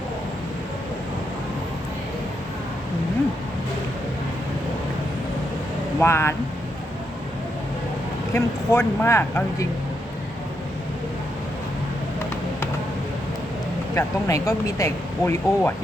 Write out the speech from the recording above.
หวาน เข้มข้นมาก เอาจริงๆ กัดตรงไหนก็มีแต่โอริโออ่ะ